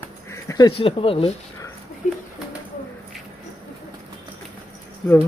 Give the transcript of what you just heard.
Şuna bak lan.